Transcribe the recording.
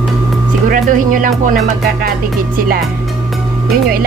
Siguraduhin nyo lang po na magkakadikit sila. Yun yung.